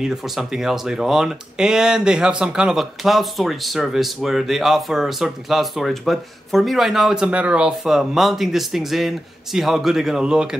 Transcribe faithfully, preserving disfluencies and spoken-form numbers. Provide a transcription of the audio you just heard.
Need it for something else later on. And they have some kind of a cloud storage service where they offer certain cloud storage. But for me right now, it's a matter of uh, mounting these things in, see how good they're gonna look, and